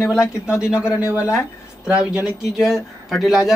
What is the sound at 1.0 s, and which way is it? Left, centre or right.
Speech, left.